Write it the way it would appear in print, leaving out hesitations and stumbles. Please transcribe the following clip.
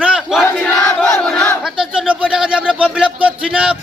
না। 2790 টাকা দিয়ে আমরা form fill up করছি না।